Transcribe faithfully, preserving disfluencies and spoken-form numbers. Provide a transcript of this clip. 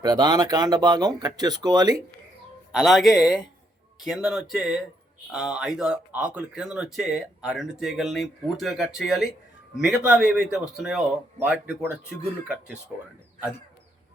ప్రధాన కాండ భాగం కట్ చేసుకోవాలి. అలాగే కిందనొచ్చే ఐదు ఆకులు క్రిందనొచ్చే ఆ రెండు తీగల్ని పూర్తిగా కట్ చేయాలి. మిగతావి ఏవైతే వస్తున్నాయో వాటిని కూడా చిగుర్లు కట్ చేసుకోవాలండి. అది.